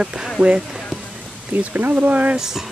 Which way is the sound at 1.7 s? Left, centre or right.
Right.